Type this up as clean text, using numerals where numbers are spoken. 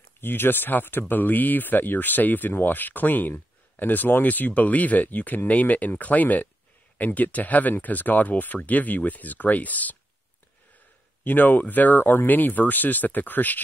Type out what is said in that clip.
You just have to believe that you're saved and washed clean. And as long as you believe it, you can name it and claim it and get to heaven because God will forgive you with his grace. You know, there are many verses that the